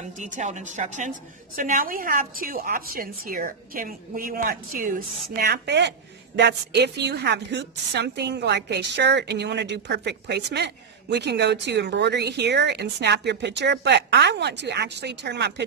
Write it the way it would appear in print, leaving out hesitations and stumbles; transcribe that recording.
Detailed instructions. So now we have two options here. Can we want to snap it? That's if you have hooped something like a shirt and you want to do perfect placement. We can go to embroidery here and snap your picture. But I want to actually turn my picture.